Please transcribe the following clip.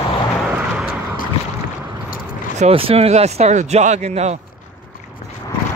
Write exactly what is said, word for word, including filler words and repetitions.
So as soon as I started jogging though,